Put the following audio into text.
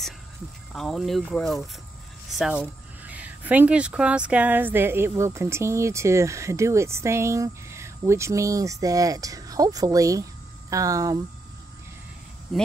All new growth. So fingers crossed, guys, that it will continue to do its thing, which means that hopefully